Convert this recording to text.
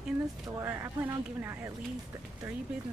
In the store, I plan on giving out at least 3 business.